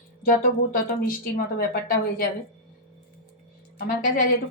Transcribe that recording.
যত গুড় তত মিষ্টির মতো ব্যাপারটা হয়ে যাবে। আমার কাছে আজ একটু।